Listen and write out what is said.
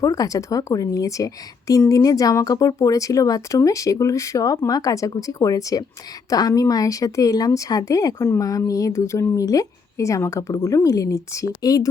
কাচা ধোয়া করে নিয়েছে। 3 দিনের জামা কাপড় পরেছিল বাথরুমে, সেগুলো সব মা কাচাকুচি করেছে। তো আমি মায়ের সাথে এলাম ছাদে, এখন মা মেয়ে দুজন মিলে এই জামা কাপড়গুলো মিলে নিচ্ছি। এই।